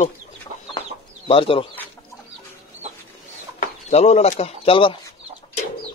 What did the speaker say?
बाहर चलो, चलो लड़ाका, चल बाहर।